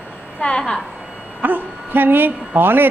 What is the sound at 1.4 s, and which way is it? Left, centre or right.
Speech, right.